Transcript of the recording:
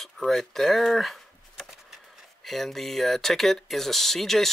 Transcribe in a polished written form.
Right there. And the ticket is a C.J.